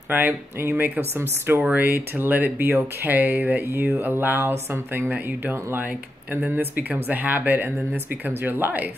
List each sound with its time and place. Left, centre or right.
0.1 s speech: right